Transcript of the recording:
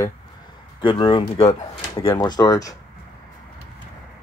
Good room. You got, again, more storage.